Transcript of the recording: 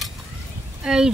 এই।